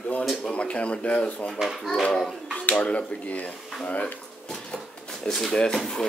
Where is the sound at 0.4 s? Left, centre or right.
Left.